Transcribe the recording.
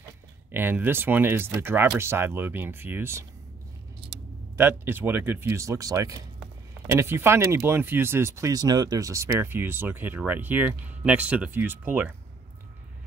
And this one is the driver's side low beam fuse. That is what a good fuse looks like. And if you find any blown fuses, please note there's a spare fuse located right here next to the fuse puller.